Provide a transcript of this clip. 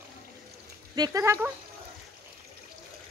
দেখতে থাকো।